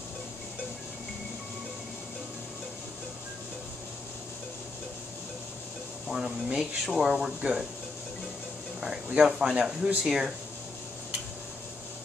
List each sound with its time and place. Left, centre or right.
6.0 s speech: centre
8.8 s speech: centre